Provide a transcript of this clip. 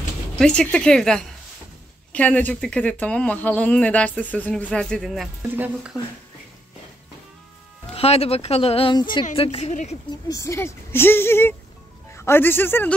Ve çıktık evden. Kendine çok dikkat et, tamam mı? Halanın ne derse sözünü güzelce dinle. Hadi gel bakalım. Haydi bakalım, çıktık. Bizi bırakıp gitmişler. Ay düşünsene.